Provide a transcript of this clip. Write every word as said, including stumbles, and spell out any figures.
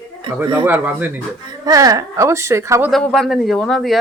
খাবে দাবো আর বাঁধে নিয়ে যাবে। হ্যাঁ অবশ্যই খাবো দাবো বান্ধে নিয়ে যাবো না দিয়া।